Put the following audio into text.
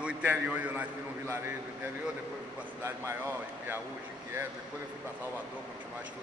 No interior, eu nasci num vilarejo do interior, depois fui para uma cidade maior, em Piauí, Jequié, depois eu fui para Salvador continuar estudando.